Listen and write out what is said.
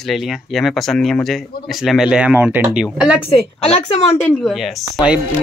ले लिए, ये हमें पसंद नहीं है मुझे, इसलिए मैं ले आया माउंटेन ड्यू। अलग से माउंटेन ड्यू है। यस। भाई।